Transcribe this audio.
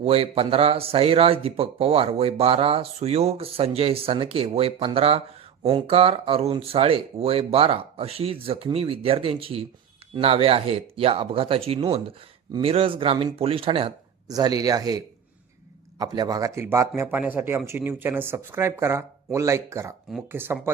वय 15, साईराज दीपक पवार वय 12, सुयोग संजय सनके वय 15, ओंकार अरुण साळे वय 12 अशी जखमी विद्यार्थ्यांची नावे आहेत. या अपघाताची नोंद मिरज ग्रामीण पोलीस ठाण्यात झालेली आहे. आपल्या भागातील बातम्या पाहण्यासाठी आमची news channel subscribe करा व लाईक करा. मुख्य संपादक.